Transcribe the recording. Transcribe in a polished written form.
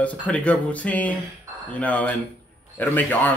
It's a pretty good routine, you know, and it'll make your arms